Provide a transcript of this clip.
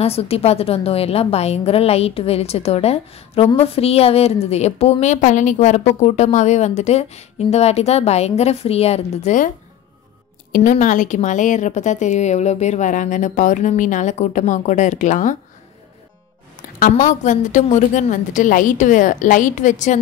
சுற்றி பார்த்துட்டு வந்தோம். எல்லாம் பயங்கர லைட் வெளிச்சத்தோட ரொம்ப ஃப்ரீயாகவே இருந்தது. எப்போவுமே பழனிக்கு வரப்போ கூட்டமாகவே வந்துட்டு இந்த வாட்டி தான் பயங்கர ஃப்ரீயாக இருந்தது. இன்னும் நாளைக்கு மலை ஏறுறப்ப தான் தெரியும் எவ்வளோ பேர் வராங்கன்னு. பௌர்ணமினால கூட்டமாக கூட இருக்கலாம். அம்மாவுக்கு வந்துட்டு முருகன் வந்துட்டு லைட் வச்சு.